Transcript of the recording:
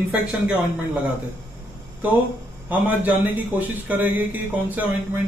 Infection के ointment लगाते हैं। तो हम आज जानने की कोशिश करेंगे कि कौन से ऑइंटमेंट।